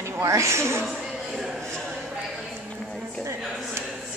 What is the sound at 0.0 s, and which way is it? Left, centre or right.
Speech, right.